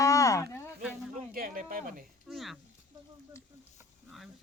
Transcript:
ลุงแกงได้ไปบัดนี้ เนี่ย